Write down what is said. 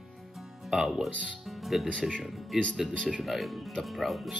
Was the decision, is the decision I am the proudest.